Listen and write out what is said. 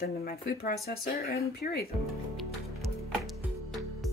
Them in my food processor and puree them.